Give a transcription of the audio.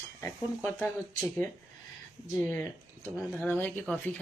এখন কথা হচ্ছে যে তোমার দাদাভাইকে কফি।